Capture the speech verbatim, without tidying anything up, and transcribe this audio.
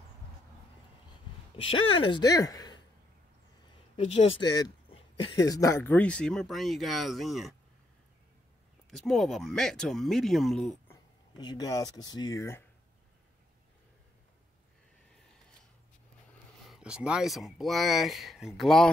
The shine is there. It's just that it's not greasy. Let me bring you guys in. It's more of a matte to a medium look, as you guys can see here. It's nice and black and glossy.